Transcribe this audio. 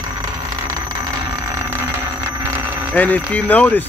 And if you notice,